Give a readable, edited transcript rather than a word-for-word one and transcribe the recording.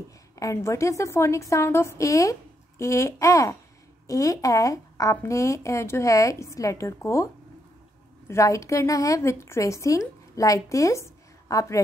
And what is the phonic sound of A? A, A. A, A. आपने जो है इस letter को राइट करना है with tracing like this. आप।